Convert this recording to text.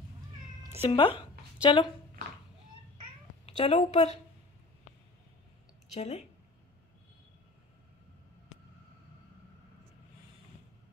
Simba चलो चलो ऊपर चले।